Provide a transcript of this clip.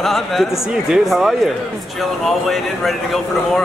Good to see you, dude. How are you? Chilling, all weighed in, ready to go for tomorrow.